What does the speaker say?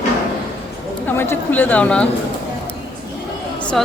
আমার এটা খুলে দাও না।